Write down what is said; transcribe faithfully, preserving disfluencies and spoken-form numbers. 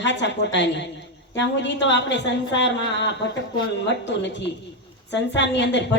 સાચા ખોટાની, ત્યાં સુધી તો આપણે સંસારમાં આ ભટકવું મટતું નથી. સંસારની અંદર.